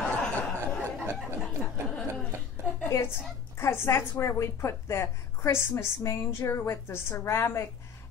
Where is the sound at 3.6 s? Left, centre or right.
Left.